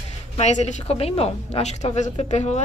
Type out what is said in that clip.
Mas ele ficou bem bom. Eu acho que talvez o PP rolaria.